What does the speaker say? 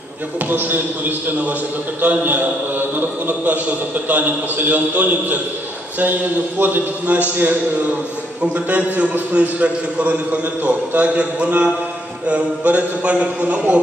Я попрошу відповісти на ваше запитання. На рахунок першого запитання по селі Антонівцях, це не входить в наші компетенції обласної інспекції охорони пам'яток, так як вона бере цю пам'ятку на